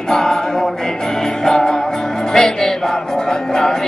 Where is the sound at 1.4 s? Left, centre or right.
Centre.